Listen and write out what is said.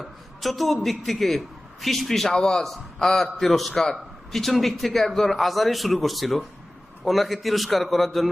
চতুর্দিক থেকে ফিসফিস আওয়াজ আর তিরস্কার। পিছন দিক থেকে একজন আজানি শুরু করছিল, ওনাকে তিরস্কার করার জন্য।